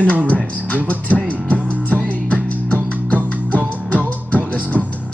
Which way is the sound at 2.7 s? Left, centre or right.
Left.